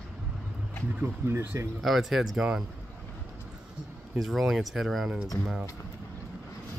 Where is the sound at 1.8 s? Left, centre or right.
Centre.